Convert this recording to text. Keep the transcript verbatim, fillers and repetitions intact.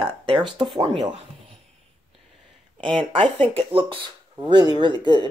There's the formula. And I think it looks really, really good.